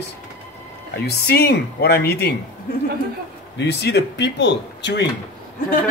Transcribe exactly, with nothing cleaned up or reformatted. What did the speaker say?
Are you seeing what I'm eating? Do you see the people chewing?